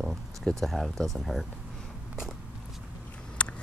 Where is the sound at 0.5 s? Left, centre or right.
Centre.